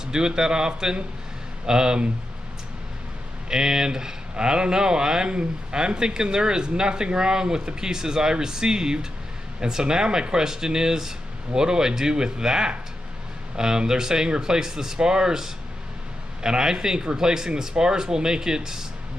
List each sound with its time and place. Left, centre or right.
0.0 s speech: right
3.4 s speech: right